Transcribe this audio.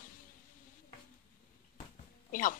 Đi học.